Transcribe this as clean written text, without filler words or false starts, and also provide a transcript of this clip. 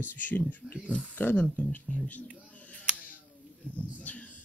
Освещение, что такое. Камера, конечно же, есть.